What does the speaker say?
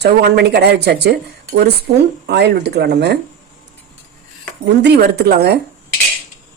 Stove on பண்ணி கடாய் வச்சாச்சு. ஒரு ஸ்பூன் ஆயில் விட்டுக்கலாம். நம்ம முந்திரி வறுத்துக்கலாங்க.